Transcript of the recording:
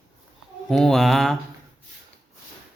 હું આ.